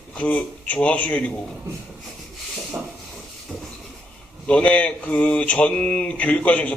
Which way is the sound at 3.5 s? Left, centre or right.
Centre.